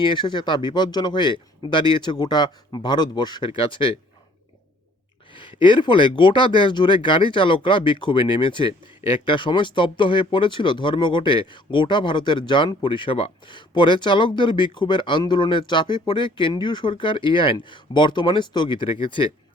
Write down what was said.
এসেছে তা বিপজ্জনক হয়ে দাঁড়িয়েছে গোটা ভারতবর্ষের কাছে। এর ফলে গোটা দেশ জুড়ে গাড়ি চালকরা বিক্ষোভে নেমেছে। একটা সময় স্তব্ধ হয়ে পড়েছিল ধর্মঘটে গোটা ভারতের যান পরিষেবা। পরে চালকদের বিক্ষোভের আন্দোলনের চাপে পড়ে কেন্দ্রীয় সরকার এই আইন বর্তমানে স্থগিত রেখেছে।